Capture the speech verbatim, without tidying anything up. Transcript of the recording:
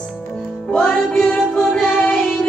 What a beautiful name.